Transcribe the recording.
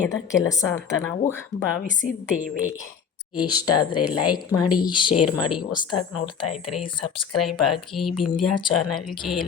ಕೆಲಸ ಅಂತ ನಾವು ಭಾವಿಸಿದ್ದೇವೆ. ಇಷ್ಟ ಆದರೆ ಲೈಕ್ ಮಾಡಿ, ಶೇರ್ ಮಾಡಿ. ಹೊಸ್ದಾಗಿ ನೋಡ್ತಾ ಇದ್ದರೆ ಸಬ್ಸ್ಕ್ರೈಬ್ ಆಗಿ ಬಿಂದ್ಯಾ ಚಾನಲ್ಗೆ.